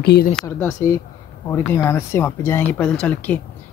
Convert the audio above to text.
कि इतनी श्रद्धा से और इतनी मेहनत से वहाँ पे जाएंगे पैदल चल के।